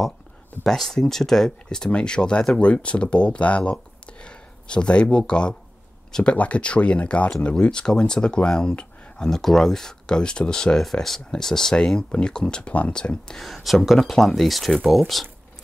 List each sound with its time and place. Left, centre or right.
0.7 s speech: centre
13.4 s speech: centre